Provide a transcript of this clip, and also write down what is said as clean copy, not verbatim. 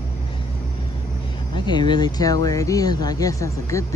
I can't really tell where it is, but I guess that's a good thing.